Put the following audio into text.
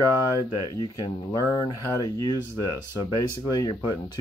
Guide that you can learn how to use this. So basically you're putting